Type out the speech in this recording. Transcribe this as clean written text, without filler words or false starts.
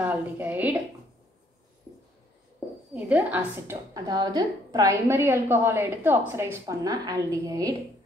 Aldehyde, இது acetone. அதாவது primary ஆல்கஹாலை எடுத்து ஆக்சிடைஸ் பண்ண ஆல்டிஹைடு.